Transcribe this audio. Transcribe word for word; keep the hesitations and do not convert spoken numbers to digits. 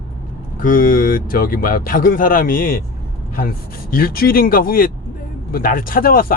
그 저기 뭐야, 박은 사람이 한 일주일인가 후에 뭐 나를 찾아왔어.